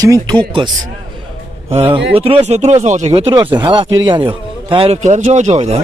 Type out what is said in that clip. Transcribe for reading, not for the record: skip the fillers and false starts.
2009. O'tiraversin, o'tiraversin, hoji aka, o'tiraversin. Xalaqit bergani yo'q. Tayyorlovkalari joy-joyida.